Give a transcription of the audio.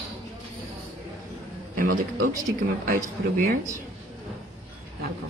En wat ik ook stiekem heb uitgeprobeerd. Nou, ik